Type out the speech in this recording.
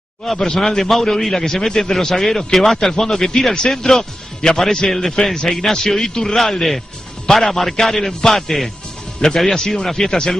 Jugada personal de Mauro Vila, que se mete entre los zagueros, que va hasta el fondo, que tira al centro y aparece el defensa Ignacio Iturralde para marcar el empate. Lo que había sido una fiesta hacia